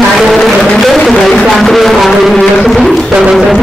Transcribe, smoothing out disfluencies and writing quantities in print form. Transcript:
Hand over the memento to Vice Chancellor of Andhra University, Professor.